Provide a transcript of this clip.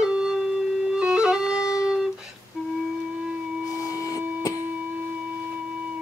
(no speech)